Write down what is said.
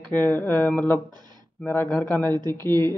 एक मतलब मेरा घर का नज़दीकी।